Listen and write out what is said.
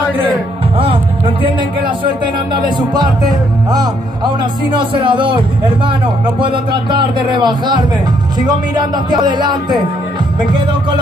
Sangre. Ah, no entienden que la suerte no anda de su parte. Ah, aún así no se la doy, hermano, no puedo tratar de rebajarme. Sigo mirando hacia adelante, me quedo con